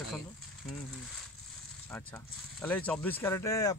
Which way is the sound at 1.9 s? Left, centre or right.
Centre.